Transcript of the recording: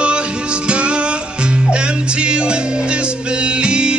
His love, empty with disbelief.